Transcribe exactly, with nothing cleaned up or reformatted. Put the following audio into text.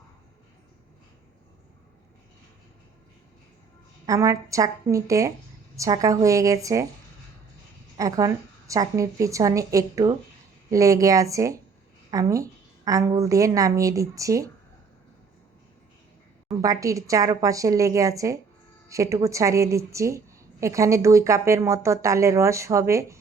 আমার ছাঁকনিতে ছাঁকা হয়ে গেছে। এখন ছাঁকনির পিছনে একটু লেগে আছে, আমি আঙ্গুল দিয়ে নামিয়ে দিচ্ছি। বাটির চারপাশে লেগে আছে সেটুকু ছাড়িয়ে দিচ্ছি। এখানে দুই কাপের মতো তালের রস হবে।